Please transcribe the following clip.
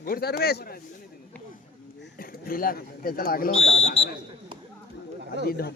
Good service. दिला, त्याचा लागला होता आधी.